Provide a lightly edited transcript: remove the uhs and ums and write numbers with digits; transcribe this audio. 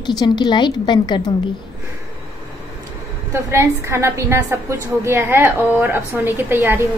Kitchen की light बंद कर दूंगी। तो फ्रेंड्स, खाना पीना सब कुछ हो गया है और अब सोने की तैयारी हो।